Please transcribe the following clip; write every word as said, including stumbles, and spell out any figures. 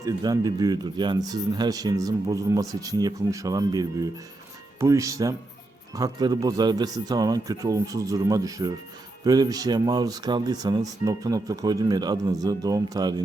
Edilen bir büyüdür. Yani sizin her şeyinizin bozulması için yapılmış olan bir büyü. Bu işlem hakları bozar ve sizi tamamen kötü, olumsuz duruma düşürür. Böyle bir şeye maruz kaldıysanız nokta nokta koyduğum yere adınızı, doğum tarihinizi,